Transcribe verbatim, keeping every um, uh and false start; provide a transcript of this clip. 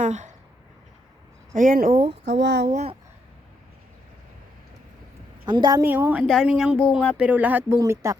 Ayan oh, kawawa. Ang dami oh, ang dami niyang bunga pero lahat bumitak.